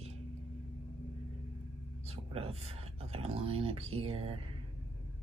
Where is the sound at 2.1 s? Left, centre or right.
Centre.